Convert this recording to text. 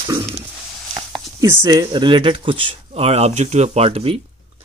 इससे रिलेटेड कुछ objective part भी।